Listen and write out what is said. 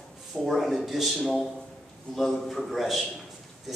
for an additional load progression.